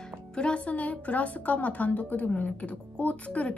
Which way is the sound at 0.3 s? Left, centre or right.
Centre.